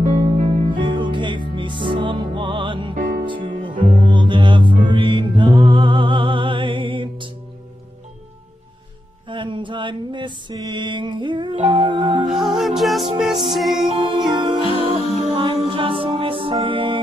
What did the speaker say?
You gave me someone to hold every night, and I'm missing you. I'm just missing you. I'm just missing.